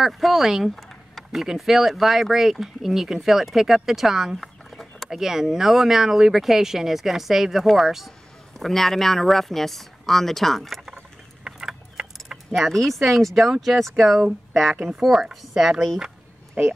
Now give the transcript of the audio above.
Start pulling, you can feel it vibrate and you can feel it pick up the tongue. Again, no amount of lubrication is going to save the horse from that amount of roughness on the tongue. Now these things don't just go back and forth. Sadly, they